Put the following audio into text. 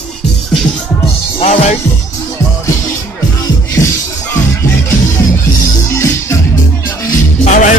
All right. All right.